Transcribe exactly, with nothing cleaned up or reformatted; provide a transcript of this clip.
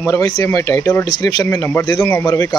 उमर भाई से मैं टाइटल और डिस्क्रिप्शन में नंबर दे दूंगा उमर भाई का।